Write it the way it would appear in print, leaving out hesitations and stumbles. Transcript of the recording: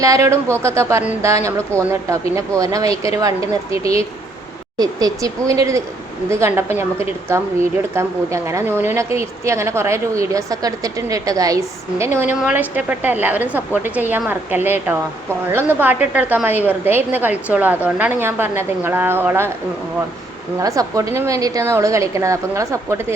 എല്ലാവരോടും പോക്കൊക്കെ പറഞ്ഞിതാ നമ്മൾ പോകുന്നു കേട്ടോ. പിന്നെ പോകുന്ന വഴിക്കൊരു വണ്ടി നിർത്തിയിട്ട് ഈ തെച്ചിപ്പൂവിന്റെ ഒരു ഇത് കണ്ടപ്പോൾ നമുക്കൊരു വീഡിയോ എടുക്കാൻ പൂതി. അങ്ങനെ നൂനൂനൊക്കെ ഇരുത്തി അങ്ങനെ കുറേ ഒരു വീഡിയോസൊക്കെ എടുത്തിട്ടുണ്ട് കേട്ടോ ഗൈസ്. എന്റെ നൂനുമോളെ ഇഷ്ടപ്പെട്ട എല്ലാവരും സപ്പോർട്ട് ചെയ്യാൻ മറക്കല്ലേ കേട്ടോ. ഫോണിലൊന്ന് പാട്ടിട്ടെടുത്താൽ മതി, വെറുതെ ഇരുന്ന് കളിച്ചോളൂ. അതുകൊണ്ടാണ് ഞാൻ പറഞ്ഞത് നിങ്ങളെ സപ്പോർട്ടിനും വേണ്ടിയിട്ടാണ് അവള് കളിക്കണത്. അപ്പോൾ നിങ്ങളെ സപ്പോർട്ട്.